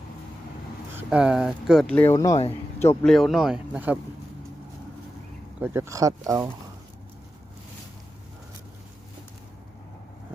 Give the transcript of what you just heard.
เกิดเร็วหน่อย จบเร็วหน่อยนะครับ ก็จะคัดเอา